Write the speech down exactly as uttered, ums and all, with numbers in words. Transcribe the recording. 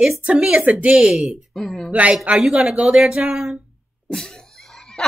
It's to me, it's a dig. Mm-hmm. Like, are you gonna go there, John?